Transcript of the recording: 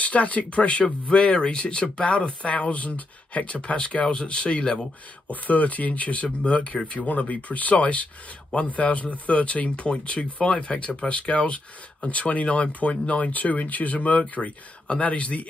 Static pressure varies. It's about 1,000 hectopascals at sea level, or 30 inches of mercury if you want to be precise, 1,013.25 hectopascals and 29.92 inches of mercury. And that is the